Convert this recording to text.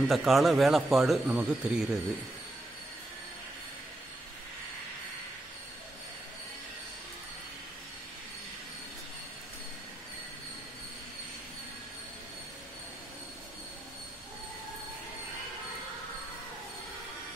அந்த கால வேலைப்பாடு நமக்கு தெரிகிறது.